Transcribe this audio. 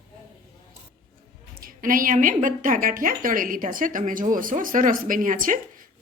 અને અહીંયા મેં બધા ગાંઠિયા તળી લીધા છે. તમે જુઓ છો, સરસ બન્યા છે.